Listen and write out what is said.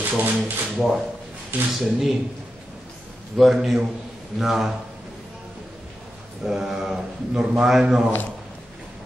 Strokovni odbor in se ni vrnil na normalno.